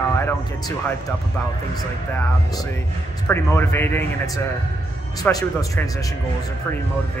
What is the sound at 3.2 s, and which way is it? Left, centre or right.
Speech, centre.